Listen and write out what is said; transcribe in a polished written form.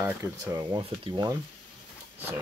Back into 151. So